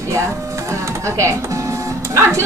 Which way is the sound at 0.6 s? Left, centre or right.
Right.